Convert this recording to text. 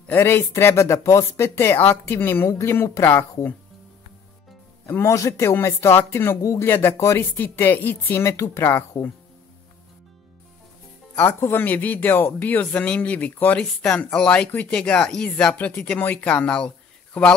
Rez treba da pospete aktivnim ugljem u prahu. Možete umesto aktivnog uglja da koristite i cimet u prahu. Ako vam je video bio zanimljiv i koristan, lajkujte ga i zapratite moj kanal. Hvala.